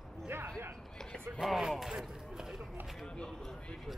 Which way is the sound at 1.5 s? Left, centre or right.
Centre.